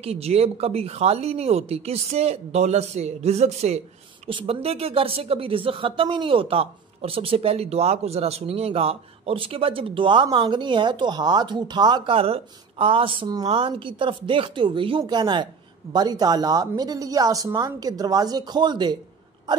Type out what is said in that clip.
की जेब कभी खाली नहीं होती। किससे? दौलत से, रिज़्क से। उस बंदे के घर से कभी रिज़्क ख़त्म ही नहीं होता। और सबसे पहली दुआ को ज़रा सुनिएगा, और उसके बाद जब दुआ मांगनी है तो हाथ उठाकर आसमान की तरफ देखते हुए यूं कहना है, बारी ताला मेरे लिए आसमान के दरवाजे खोल दे।